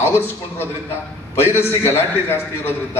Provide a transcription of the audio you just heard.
ಆವರಿಸ್ಕೊಂಡಿರೋದ್ರಿಂದ, piracy ಗಲಾಟೆ ಜಾಸ್ತಿ ಇರೋದ್ರಿಂದ.